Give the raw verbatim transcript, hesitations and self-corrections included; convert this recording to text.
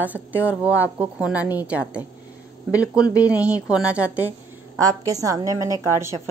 सकते हो और वो आपको खोना नहीं चाहते, बिल्कुल भी नहीं खोना चाहते। आपके सामने मैंने कार्ड शफल।